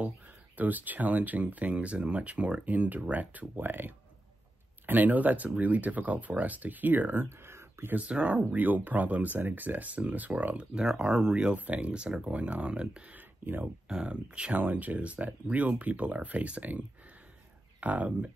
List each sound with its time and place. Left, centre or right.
0.6 s speech: right
7.2 s a sound: right
7.9 s speech: right
10.7 s speech: centre
11.5 s speech: right
13.1 s a sound: right
13.8 s speech: right
14.5 s speech: right